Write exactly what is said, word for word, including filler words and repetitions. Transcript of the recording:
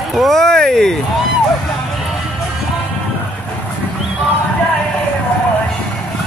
Woi.